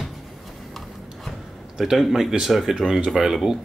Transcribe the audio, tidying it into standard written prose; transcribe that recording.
They don't make the circuit drawings available.